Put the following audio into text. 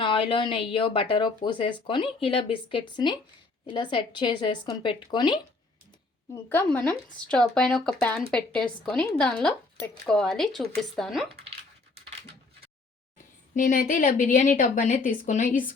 Oil, నెయ్యో, బటరో పూసేసుకొని ఇలా బిస్కెట్స్ని ఇలా set చేసేసుకొని పెట్టుకొని ఇంకా మనం స్టవ్ పైన ఒక ప్యాన్ పెట్టేసుకొని దానిలో పెట్టుకోవాలి. చూపిస్తాను. నేనైతే ఇలా బిర్యానీ టబ్ అనేది తీసుకున్నాను. ఈ